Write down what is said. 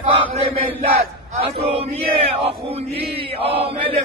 فقر ملت، اتمی آخوندی عامل.